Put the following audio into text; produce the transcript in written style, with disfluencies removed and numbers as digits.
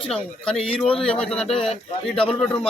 కానీ ఈ రోజు ఏమవుతుందంటే ఈ డబుల్ బెడ్రూమ్.